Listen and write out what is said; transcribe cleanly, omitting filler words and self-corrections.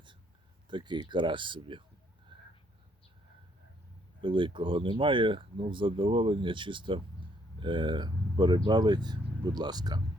Такий карась собі. Великого немає, ну, в задоволення чисто порибалить, будь ласка.